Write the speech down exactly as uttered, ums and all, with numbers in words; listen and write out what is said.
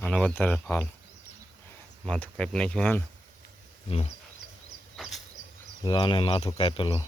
આને વધારે ફાલ. માથું કાપી નાખ્યું હે ને, આને માથું કાપેલું.